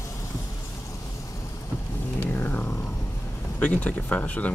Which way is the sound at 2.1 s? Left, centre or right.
Left.